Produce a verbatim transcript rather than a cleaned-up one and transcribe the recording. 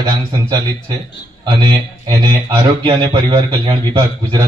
ડાંગ સંચાલિત છે અને એને આરોગ્ય અને પરિવાર કલ્યાણ વિભાગ, ગુજરાત.